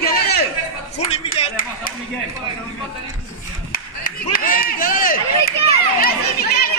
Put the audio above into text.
Allez, Miguel. Allez, Miguel. Vas-y, Miguel.